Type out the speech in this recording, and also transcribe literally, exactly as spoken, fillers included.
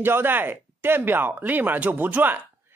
胶带，电表立马就不转。